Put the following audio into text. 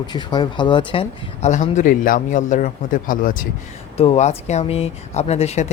করছি সবাই ভালো আছেন। আলহামদুলিল্লাহ, আমি আল্লাহর রহমতে ভালো আছি। তো আজকে আমি আপনাদের সাথে